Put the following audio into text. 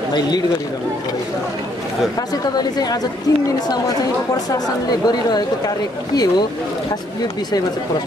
Lead गरिरहनु भएको रहेछ। खासै तपाईँले चाहिँ आज 3 दिनसम्म चाहिँ प्रशासनले गरिरहेको कार्य के हो, खास यो विषयमा चाहिँ प्रश्न।